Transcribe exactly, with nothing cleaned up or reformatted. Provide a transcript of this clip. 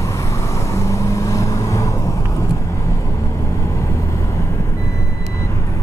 (no speech)